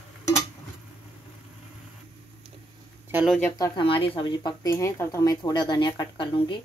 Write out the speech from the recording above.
चलो जब तक हमारी सब्जी पकती है तब तक मैं थोड़ा धनिया कट कर लूँगी।